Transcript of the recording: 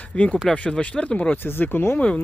Він купляв ще у 24-му році, зекономив.